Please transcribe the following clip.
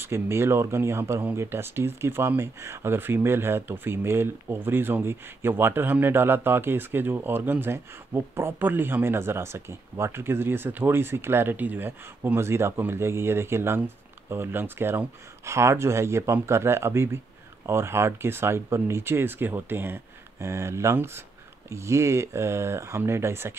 उसके mail organ यहाँ पर होंगे टेस्टीज़ की फॉर्म में, अगर फीमेल है तो फीमेल ओवरीज होंगी। ये वाटर हमने डाला ताकि इसके जो ऑर्गन्स हैं वो प्रॉपरली हमें नज़र आ सकें। वाटर के ज़रिए से थोड़ी सी क्लैरिटी जो है वो मज़ीद आपको मिल जाएगी। ये देखिए लंग्स कह रहा हूँ, हार्ट जो है ये पंप कर रहा है अभी भी, और हार्ट के साइड पर नीचे इसके होते हैं लंग्स। ये हमने डाइसेक्शन।